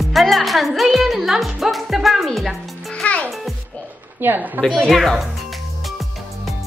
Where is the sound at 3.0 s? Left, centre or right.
Left.